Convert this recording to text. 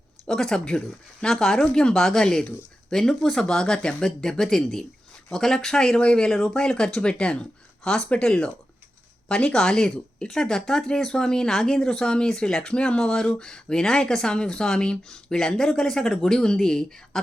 ఒక సభ్యుడు, నాకు ఆరోగ్యం బాగా లేదు, వెన్నుపూస బాగా దెబ్బతింది. 1,20,000 రూపాయలు ఖర్చు పెట్టాను హాస్పిటల్లో, పని కాలేదు. ఇట్లా దత్తాత్రేయ స్వామి, నాగేంద్ర స్వామి, శ్రీ లక్ష్మీ అమ్మవారు, వినాయక స్వామి వీళ్ళందరూ కలిసి అక్కడ గుడి ఉంది.